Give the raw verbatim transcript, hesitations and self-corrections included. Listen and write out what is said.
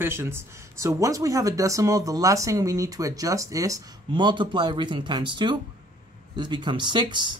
Coefficients. So once we have a decimal, the last thing we need to adjust is multiply everything times two. This becomes six.